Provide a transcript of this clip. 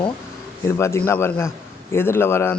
இது பார்த்திங்கன்னா பாருங்கள், எதிரில் வர.